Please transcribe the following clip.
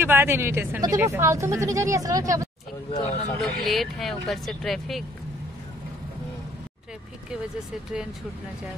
के बाद इनविटेशन मिलेगा। मतलब फालतू में तो नहीं जा रही, ऐसा लगा क्या। एक तो हम लोग लेट हैं, ऊपर से ट्रैफिक की वजह से ट्रेन छूटना चाहिए।